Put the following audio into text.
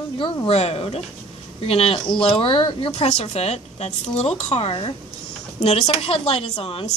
Your road. You're going to lower your presser foot. That's the little car. Notice our headlight is on.